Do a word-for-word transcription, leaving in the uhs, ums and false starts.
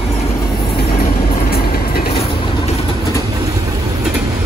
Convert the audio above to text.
(no speech)